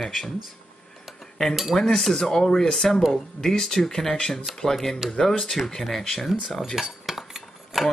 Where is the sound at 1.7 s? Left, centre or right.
Centre.